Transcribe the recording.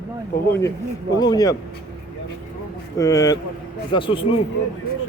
Павловня за сосну.